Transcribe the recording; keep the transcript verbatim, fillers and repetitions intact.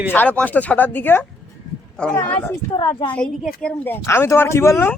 সাড়ে পাঁচটা ছটার দিকে তখন ভালো লাগে। আসিস তোরা যা এইদিকে কেরম দেখ। আমি তোমার কি বললাম?